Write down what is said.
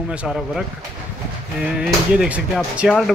मैं सारा वर्क। ये देख सकते हैं आप, 4।